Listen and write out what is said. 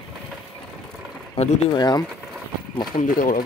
ꯑꯗꯨꯗꯤ ꯃꯌꯥꯝ ꯃꯐꯝꯗꯨ ꯌꯧꯔꯒ꯫